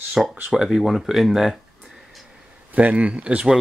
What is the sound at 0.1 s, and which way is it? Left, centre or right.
Speech, centre.